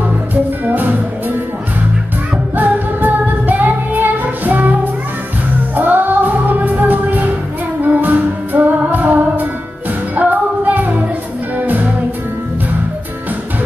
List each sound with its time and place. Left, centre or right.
0.3 s music: right
2.5 s music: right
5.8 s music: right